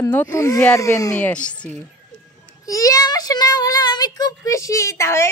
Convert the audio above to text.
নতুন hair band নিয়ে এসেছি। ইয়ে আমার শোনা ভালো, আমি খুব খুশি। তাহলে।